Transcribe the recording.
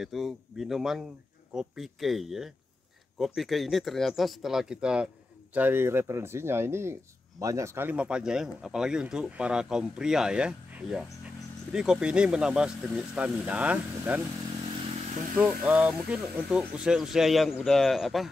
Itu minuman kopi K ya. Kopi K ini ternyata setelah kita cari referensinya ini banyak sekali manfaatnya ya, apalagi untuk para kaum pria ya. Iya. Jadi kopi ini menambah stamina dan untuk mungkin untuk usia-usia yang udah apa?